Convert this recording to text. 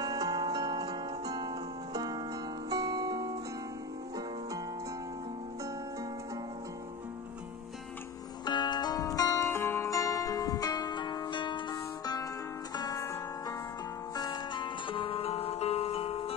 (no speech)